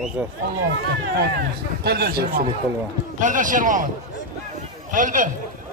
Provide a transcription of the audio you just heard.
Ozod. Allohu akbar. Qo'l ber Shermuhammad. Polvon. Qo'l ber Shermuhammad. Qo'l ber.